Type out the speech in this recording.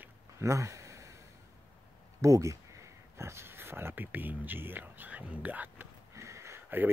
No? Bughi. Fa la pipì in giro, sei un gatto. Hai capito?